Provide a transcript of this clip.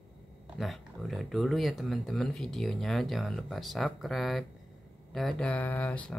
Nah, udah dulu ya teman-teman videonya. Jangan lupa subscribe. Dadah.